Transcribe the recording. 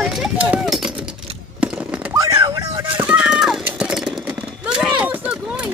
Oh no, no, no, no! No, no, it's still going.